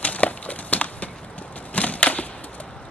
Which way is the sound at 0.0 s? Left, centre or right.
Left.